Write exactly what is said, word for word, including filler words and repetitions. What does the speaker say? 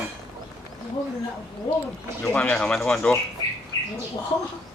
โอ้โหเนื้อโอ้โห ดูความใหญ่ของมันทุกคนดู โอ้โห